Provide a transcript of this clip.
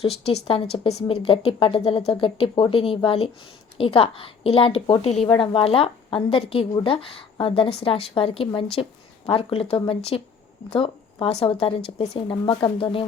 సృష్టిస్తానని చెప్పేసి మీరు గట్టి పట్టుదలతో గట్టి పోటీని ఇవ్వాలి. ఇక ఇలాంటి పోటీలు ఇవ్వడం వల్ల అందరికీ కూడా ధనుసు రాశి వారికి మంచి మార్కులతో మంచితో పాస్ అవుతారని చెప్పేసి నమ్మకంతోనే.